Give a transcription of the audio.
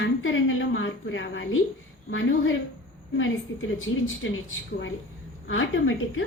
అంతరంగంలో మార్పు రావాలి. మనోహరమైన స్థితిలో జీవించటం నేర్చుకోవాలి. ఆటోమేటిక్గా.